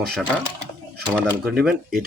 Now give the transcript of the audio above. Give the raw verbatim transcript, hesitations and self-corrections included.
সমস্যাটা সমাধান করে নেবেন। এটা।